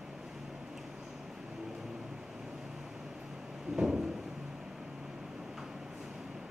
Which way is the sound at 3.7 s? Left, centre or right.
Centre.